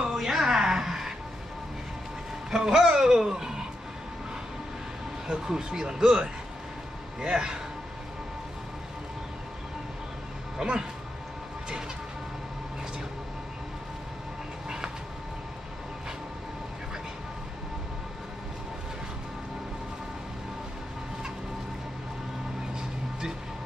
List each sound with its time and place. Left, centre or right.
0.1 s a sound: centre
2.5 s speech: centre
5.3 s speech: centre
10.6 s speech: right